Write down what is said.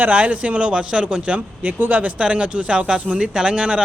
రాయలసీమలో వర్షాలు కొంచెం ఎక్కువగా విస్తారంగా చూసే అవకాశం ఉంది. తెలంగాణ.